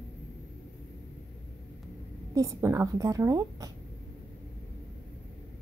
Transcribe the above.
Teaspoon of garlic.